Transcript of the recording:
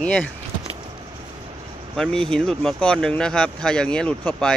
เงี้ย มันมีหินหลุดมาก้อนหนึ่งนะครับถ้าอย่างเงี้ยหลุดเข้าไป